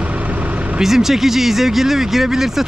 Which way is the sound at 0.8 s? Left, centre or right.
Centre.